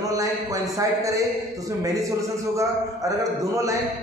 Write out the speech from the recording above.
Line coincide करे तो उसमें मेनी सॉल्यूशंस होगा, और अगर दोनों लाइन।